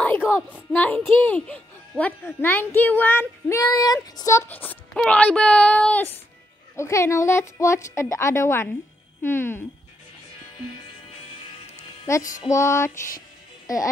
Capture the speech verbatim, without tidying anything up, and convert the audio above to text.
My god, ninety, what, ninety-one million subscribers. Okay, now let's watch the other one. Hmm. Let's watch uh,